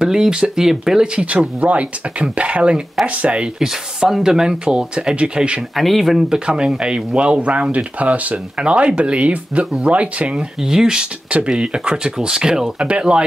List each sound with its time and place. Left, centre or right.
0.0 s speech: centre
3.5 s speech: centre
5.8 s speech: centre
6.2 s speech: centre
10.3 s speech: centre
11.2 s speech: right
12.7 s speech: right